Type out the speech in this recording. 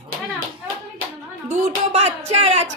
দুটো বাচ্চার আজকে।